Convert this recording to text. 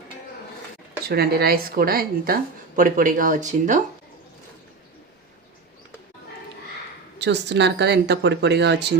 చూడండి, రైస్ కూడా ఎంత పొడి పొడిగా వచ్చిందో. చూస్తున్నారు కదా ఎంత పొడి పొడిగా వచ్చిందో.